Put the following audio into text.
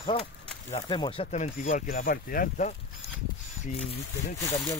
La hacemos exactamente igual que la parte alta, sin tener que cambiar.